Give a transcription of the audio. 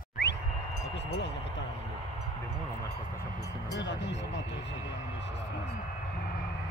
Dacă să vă luați la bătaie amândoi. De mult n-am mai fost așa puțin. Băi, dar nu se bată ăștia doi amândoi și